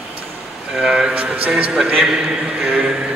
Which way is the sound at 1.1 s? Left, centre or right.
Right.